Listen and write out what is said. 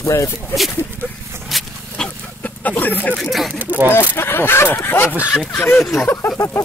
Wave. Over 6 on this one.